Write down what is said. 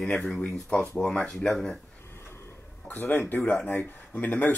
In every means possible, I'm actually loving it. Because I don't do that now. I mean, the most